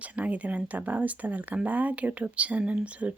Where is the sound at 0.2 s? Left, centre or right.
Right.